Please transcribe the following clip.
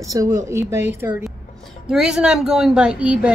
So will eBay 30. The reason I'm going by eBay